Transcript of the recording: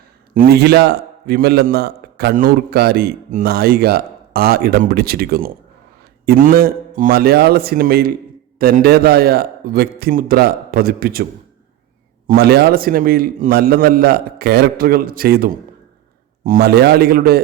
നിഖില വിമൽ എന്ന കണ്ണൂർക്കാരി നായിക ആ ഇടം പിടിച്ചിരിക്കുന്നു. ഇന്ന് മലയാള സിനിമയിൽ തന്റേതായ വ്യക്തിമുദ്ര പതിപ്പിച്ചും മലയാള സിനിമയിൽ നല്ല നല്ല ക്യാരക്ടറുകൾ ചെയ്തും മലയാളികളുടെ